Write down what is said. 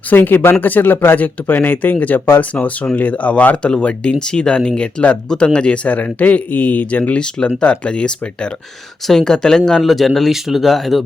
So ఇంక ఈ Banakacherla project పైన అయితే ఇంక చెప్పాల్సిన అవసరం లేదు. ఆ వార్తలు వడ్డించి దాన్ని ఇంక ఎట్లా అద్భుతంగా చేశారంటే ఈ జర్నలిస్టులంతా అట్లా చేసి పెట్టారు. సో ఇంకా తెలంగాణలో జర్నలిస్టులుగా ఏదో